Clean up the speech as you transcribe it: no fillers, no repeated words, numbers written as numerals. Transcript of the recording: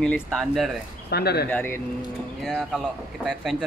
Milih standar ya. Standar ya? Hindarin ya kalau kita adventure.